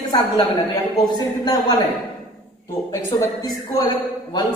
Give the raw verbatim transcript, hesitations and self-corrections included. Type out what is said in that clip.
के साथ गुना करना है, तो यहाँ पे कोएफिशिएंट कितना है, वन है, तो एक सौ बत्तीस को अगर वन।